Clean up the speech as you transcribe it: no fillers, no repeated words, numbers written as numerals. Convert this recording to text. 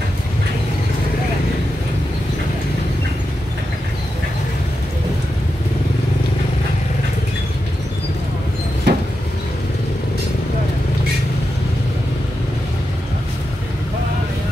(no speech)